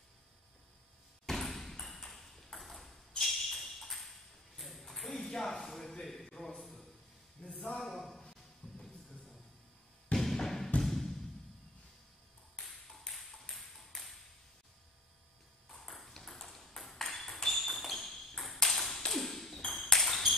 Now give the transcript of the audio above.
Аби як летить просто. Не зараз, сказав.